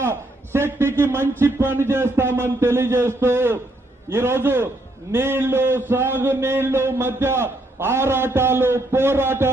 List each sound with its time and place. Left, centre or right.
0.0 s a man's voice: right